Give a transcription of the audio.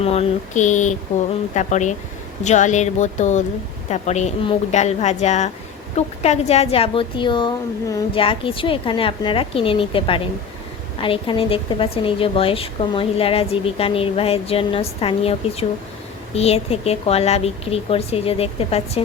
যেমন কেক, তারপরে জলের বোতল, তারপরে মুগ ডাল ভাজা, টুকটাক যা যাবতীয় যা কিছু এখানে আপনারা কিনে নিতে পারেন। আর এখানে দেখতে পাচ্ছেন এই যে বয়স্ক মহিলারা জীবিকা নির্বাহের জন্য স্থানীয় কিছু ইয়ে থেকে কলা বিক্রি করছে, এই যে দেখতে পাচ্ছেন।